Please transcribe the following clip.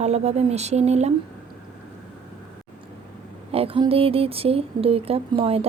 ভালোভাবে মিশিয়ে নিলাম। এখন দিয়ে দিচ্ছি 2 কাপ ময়দা।